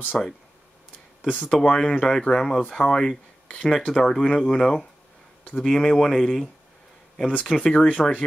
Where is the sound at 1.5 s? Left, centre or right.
Centre.